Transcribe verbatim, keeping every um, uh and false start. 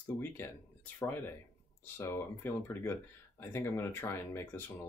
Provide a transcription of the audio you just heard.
The weekend. It's Friday, so I'm feeling pretty good. I think I'm gonna try and make this one a